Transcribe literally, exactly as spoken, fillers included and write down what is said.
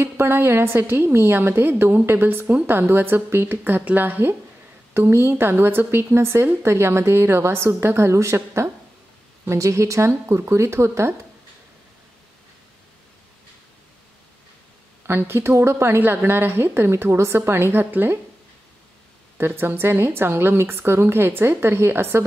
कुरकुरीतपणा येण्यासाठी मी यामध्ये दोन टेबलस्पून तांदूळाचं पीठ घातलं आहे. तुम्ही तांदूळाचं पीठ नसेल तर यामध्ये रवा सुद्धा घालू शकता, म्हणजे हे छान कुरकुरीत होतात. आणखी थोडं पाणी लागणार आहे, तर मी थोडंसं पाणी घातलंय. तर चमच्याने चांगलं मिक्स करून घ्यायचंय. तर हे असं.